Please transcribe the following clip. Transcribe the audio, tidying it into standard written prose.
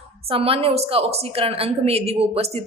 सामान्य उसका ऑक्सीकरण अंक में यदि वो उपस्थित।